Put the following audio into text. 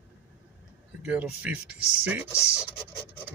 We got a 56.